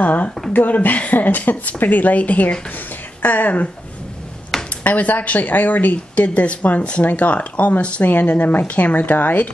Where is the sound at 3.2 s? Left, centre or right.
Left.